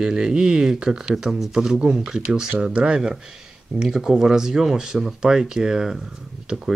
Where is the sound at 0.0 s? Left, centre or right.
Centre.